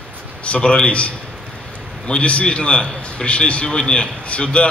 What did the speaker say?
Собрались. Мы действительно пришли сегодня сюда.